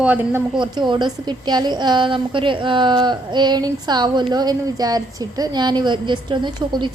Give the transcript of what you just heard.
അതിന് നമുക്ക് കുറച്ച് ഓർഡേഴ്സ് കിട്ടിയാൽ നമുക്കൊരു ഏണിങ്സ് ആവുമല്ലോ എന്ന് വിചാരിച്ചിട്ട് ഞാൻ ജസ്റ്റ് ഒന്ന് ചോദിച്ചു.